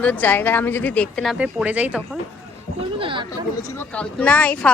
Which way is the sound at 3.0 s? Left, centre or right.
Centre.